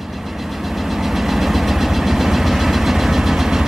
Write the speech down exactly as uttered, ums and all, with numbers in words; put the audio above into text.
(no speech)